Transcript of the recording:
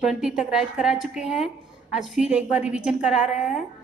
20 तक राइट करा चुके हैं। आज फिर एक बार रिवीजन करा रहे हैं।